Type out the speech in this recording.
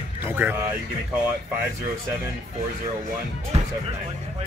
Okay. You can give me a call at 507-401-2791.